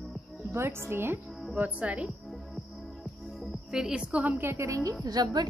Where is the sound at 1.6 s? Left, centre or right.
Right.